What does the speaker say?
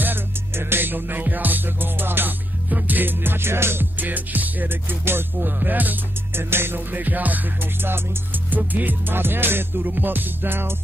And ain't no nigga out there gon' stop me from getting my cheddar, bitch. It'll get worse for it's better. And ain't no nigga out there gon' stop me from getting my cheddar. Been through the ups and downs.